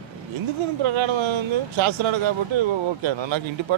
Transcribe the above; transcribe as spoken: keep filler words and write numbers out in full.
ఎందుకని ప్రకారం చేస్తున్నాడు కాబట్టి ఓకే అన్న. నాకు ఇంటి.